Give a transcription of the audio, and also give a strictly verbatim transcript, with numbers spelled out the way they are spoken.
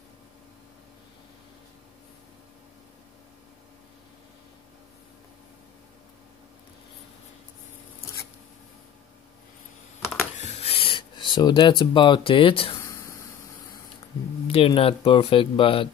So that's about it. They're not perfect, but